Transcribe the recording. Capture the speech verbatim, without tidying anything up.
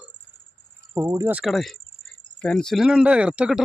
ഓടി വാസ്കടേ. പെൻസിലിനുണ്ട് എർത്തൊക്കെ.